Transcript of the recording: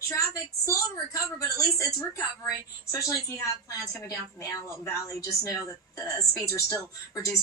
Traffic slow to recover, but at least it's recovering, especially if you have plans coming down from the Antelope Valley. Just know that the speeds are still reduced.